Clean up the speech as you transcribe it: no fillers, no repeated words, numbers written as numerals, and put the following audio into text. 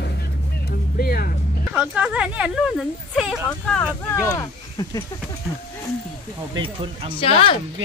Qhov koj xwb, nej luag ntxhi qhov koj xwb.